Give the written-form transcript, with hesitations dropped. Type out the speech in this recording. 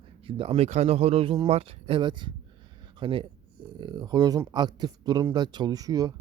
Şimdi Amerikano horozum var. Evet. Hani horozum aktif durumda çalışıyor.